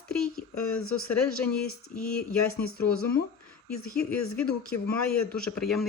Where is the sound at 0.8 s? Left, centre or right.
Left.